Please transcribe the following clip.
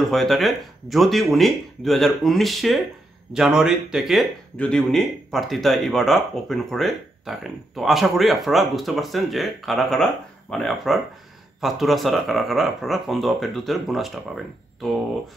হয়ে থাকে, যদি উনি 2019 জানুয়ারি থেকে যদি উনি পার্তিতা ইবাটা ওপেন করে থাকেন। তো আশা করি আপনারা বুঝতে পারছেন যে কারা কারা মানে আপনার ফাত্তুরা ছাড়া কারা কারা আপনারা ফন্দো পেরদুতের বোনাসটা পাবেন। তো।